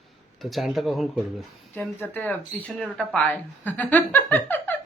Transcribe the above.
তো চানটা কখন করবে? যাতে পিছনের ওটা পায়।